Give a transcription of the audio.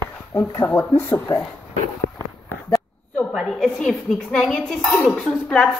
Und Karottensuppe. So, Buddy, es hilft nichts. Nein, jetzt ist genug, sonst platzt.